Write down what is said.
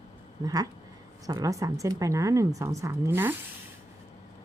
นะคะ สอดลอด3เส้นไปนะ1 2 3นี่นะ